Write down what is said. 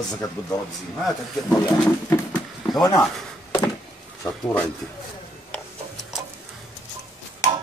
لزقت بالدرابزين، ما تحكي طلع. لو أنا شطوره انت.